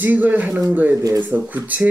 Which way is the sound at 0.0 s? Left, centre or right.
Right.